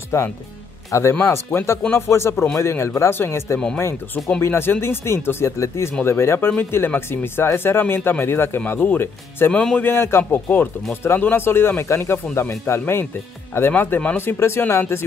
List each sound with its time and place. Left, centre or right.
0.1 s speech: left
9.5 s speech: centre
9.8 s speech: left